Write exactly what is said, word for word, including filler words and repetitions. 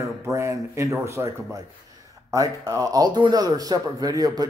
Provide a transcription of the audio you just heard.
Brand indoor cycling bike. I, uh, I'll do another separate video, but